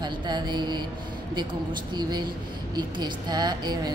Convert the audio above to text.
Falta de combustível e que está.